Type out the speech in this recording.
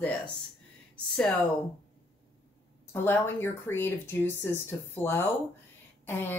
This. So allowing your creative juices to flow. And